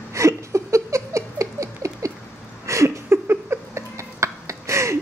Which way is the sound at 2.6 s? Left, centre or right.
Right.